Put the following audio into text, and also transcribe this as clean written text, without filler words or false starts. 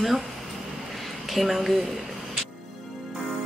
You know, came out good.